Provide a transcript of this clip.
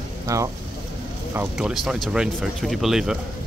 Now, oh God, it's starting to rain, folks. Would you believe it?